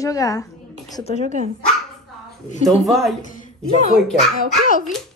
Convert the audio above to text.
Jogar. Só tô jogando. Então vai. Já foi, Kelvin? É o Kelvin.